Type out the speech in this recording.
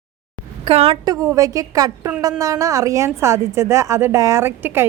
കാട്ടുകൂവയ്ക്ക് കട്ടുണ്ടെന്നാണ് അറിയാൻ സാധിച്ചത്. അത് ഡയറക്റ്റ്.